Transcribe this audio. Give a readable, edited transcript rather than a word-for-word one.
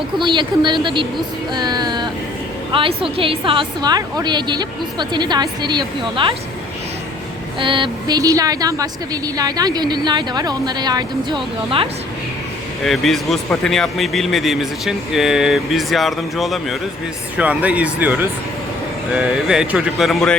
Okulun yakınlarında bir ice hockey sahası var. Oraya gelip buz pateni dersleri yapıyorlar. Velilerden, başka velilerden gönüllüler de var. Onlara yardımcı oluyorlar. Biz buz pateni yapmayı bilmediğimiz için biz yardımcı olamıyoruz. Biz şu anda izliyoruz. Ve çocukların buraya